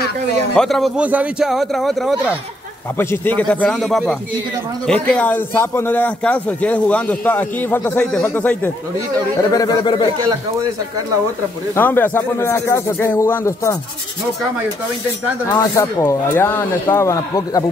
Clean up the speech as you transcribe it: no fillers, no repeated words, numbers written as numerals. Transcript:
Otra pupusa, bicha, otra, otra, otra. Ah, pues Chistín, que está esperando, papá. Es que al sapo no le hagas caso, si es jugando, está aquí, falta aceite, falta aceite. Espere, espere, espere, espere. Es que le acabo de sacar la otra, por eso. No, hombre, al sapo no le hagas caso, que es jugando está. No, cama, yo estaba intentando. Ah, sapo, allá donde estaba la.